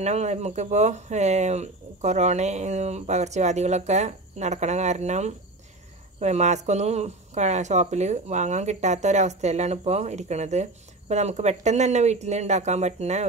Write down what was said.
നമുക്കിപ്പോൾ കൊറോണ പകർച്ചവ്യാധികളൊക്കെ നടക്കണ കാരണം മാസ്കൊന്നും ഷോപ്പിൽ വാങ്ങാൻ കിട്ടാത്ത ഒരവസ്ഥയിലാണ് ഇപ്പോൾ ഇരിക്കണത്. അപ്പോൾ നമുക്ക് പെട്ടെന്ന് തന്നെ വീട്ടിൽ ഉണ്ടാക്കാൻ പറ്റുന്ന